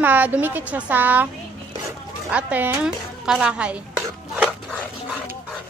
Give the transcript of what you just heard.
Dumikit siya sa ating karahay.